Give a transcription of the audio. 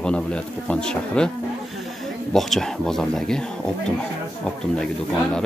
Farg'ona viloyati Qo'qon shahri Bog'cha bozoridagi Optimdagi do'konlari.